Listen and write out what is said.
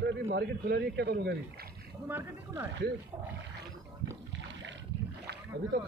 अभी मार्केट खुला नहीं है, क्या करोगे अभी? मार्केट नहीं खुला है। फिर? अभी तो।